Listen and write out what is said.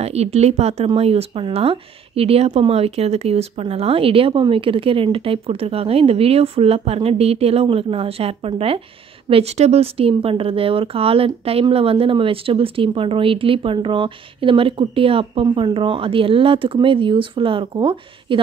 இட்லி பாத்திரமாக யூஸ் பண்ணலாம், இடியாப்பம் அவிக்கிறதுக்கு யூஸ் பண்ணலாம். இடியாப்பம் வைக்கிறதுக்கே 2 டைப் கொடுத்துருக்காங்க. இந்த வீடியோ ஃபுல்லாக பாருங்கள், டீட்டெயிலாக உங்களுக்கு நான் ஷேர் பண்ணுறேன். வெஜிடபிள் ஸ்டீம் பண்ணுறது, ஒரு காலை டைமில் வந்து நம்ம வெஜிடபிள் ஸ்டீம் பண்ணுறோம், இட்லி பண்ணுறோம், இந்த மாதிரி குட்டியாக அப்பம் பண்ணுறோம், அது எல்லாத்துக்குமே இது யூஸ்ஃபுல்லாக இருக்கும். இது.